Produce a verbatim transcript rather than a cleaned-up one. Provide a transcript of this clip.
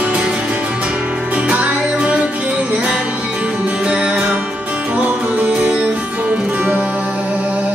I am looking at you now, only in photographs.